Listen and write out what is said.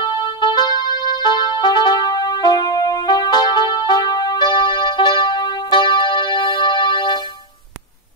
(no speech)